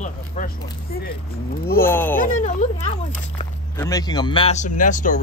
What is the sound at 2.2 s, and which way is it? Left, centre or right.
Speech, left.